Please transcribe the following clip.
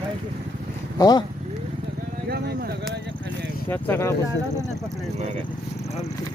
हा. त्या चगळापासून.